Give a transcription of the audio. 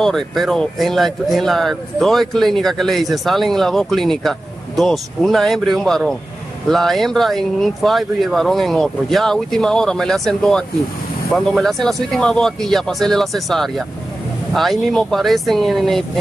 Pero en las dos clínicas que le hice, salen en las dos clínicas dos, una hembra y un varón. La hembra en un fallo y el varón en otro. Ya a última hora me le hacen dos aquí. Cuando me le hacen las últimas dos aquí, ya para hacerle la cesárea. Ahí mismo aparecen en